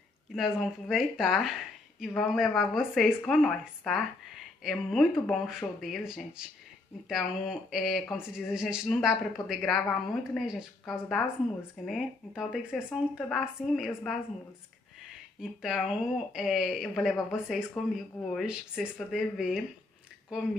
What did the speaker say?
E nós vamos aproveitar e vamos levar vocês com nós, tá? É muito bom o show deles, gente. Então, como se diz, a gente não dá pra poder gravar muito, né, gente? Por causa das músicas, né? Então, tem que ser só um pedacinho mesmo das músicas. Então, eu vou levar vocês comigo hoje, pra vocês poderem ver comigo.